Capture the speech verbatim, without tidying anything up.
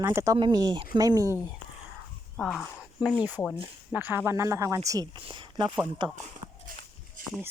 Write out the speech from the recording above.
นั้นจะต้องไม่มีไม่มี ไม่มีฝนนะคะ วันนั้นเราทำการฉีดแล้วฝนตก มี